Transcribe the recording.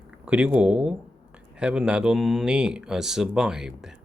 그리고 have not only survived.